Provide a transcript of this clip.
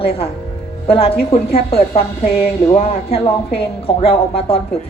เลยค่ะ เวลาที่คุณแค่เปิดฟังเพลง หรือว่าแค่ร้องเพลงของเราออกมาตอนเผลอ